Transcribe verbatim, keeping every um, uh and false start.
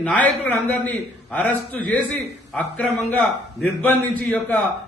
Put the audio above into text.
నాయకులను అందరినీ అరెస్టు చేసి అక్రమంగా నిర్బంధించి ఈ యొక్క.